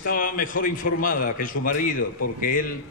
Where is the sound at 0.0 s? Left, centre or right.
Left.